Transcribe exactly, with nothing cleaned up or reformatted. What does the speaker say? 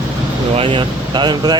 જો અહીંયા તારણ બધા.